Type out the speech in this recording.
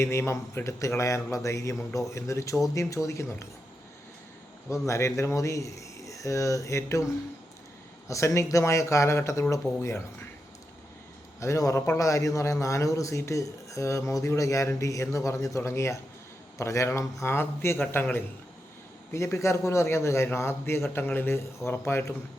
നിയമം എടുത്തു കളയാനുള്ള ധൈര്യമുണ്ടോ എന്നൊരു ചോദ്യം ചോദിക്കുന്നുണ്ട്. അപ്പോൾ നരേന്ദ്രമോദി ഏറ്റവും അസന്നിഗ്ധമായ കാലഘട്ടത്തിലൂടെ പോവുകയാണ്. അതിന് ഉറപ്പുള്ള കാര്യം എന്ന് പറഞ്ഞാൽ 400 സീറ്റ് മോദിയുടെ ഗ്യാരണ്ടി എന്ന് പറഞ്ഞ് തുടങ്ങിയ പ്രചരണം ആദ്യ ഘട്ടങ്ങളിൽ BJPക്കാർക്ക് പോലും അറിയാവുന്ന കാര്യമാണ്. ആദ്യ ഘട്ടങ്ങളിൽ ഉറപ്പായിട്ടും.